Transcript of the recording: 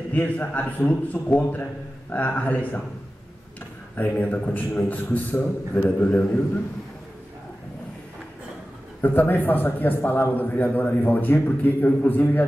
Certeza absoluta, sou contra a reeleição. A emenda continua em discussão. Vereador Leonildo. Eu também faço aqui as palavras do vereador Arivaldir, porque eu inclusive já